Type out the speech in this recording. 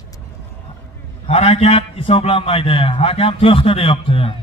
Harakat hisoblanmaydi. Hakam to'xta deyapti.